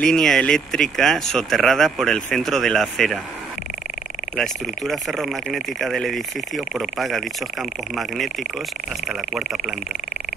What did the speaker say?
Línea eléctrica soterrada por el centro de la acera. La estructura ferromagnética del edificio propaga dichos campos magnéticos hasta la cuarta planta.